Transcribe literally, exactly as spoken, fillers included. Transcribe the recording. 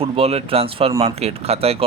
ফুটবলের transfer market খাতায়।